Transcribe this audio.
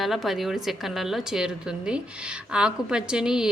17 సెకండ్లలో చేరుతుంది. ఆకుపచ్చని.